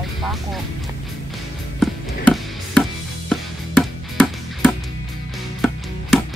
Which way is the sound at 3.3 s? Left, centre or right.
Centre.